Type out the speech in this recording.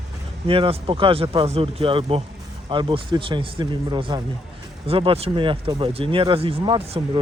Nieraz pokażę pazurki albo styczeń z tymi mrozami. Zobaczymy, jak to będzie. Nieraz i w marcu mrozi.